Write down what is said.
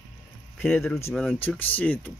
Pinhead를 주면은 즉시 뚝.